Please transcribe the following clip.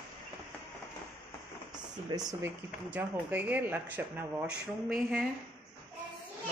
सुबह सुबह की पूजा हो गई है। लक्ष्य अपना वॉशरूम में है।